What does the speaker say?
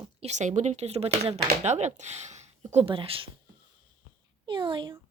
І все, і будемо тут зробити завдання, добре? Яку береш? Йою.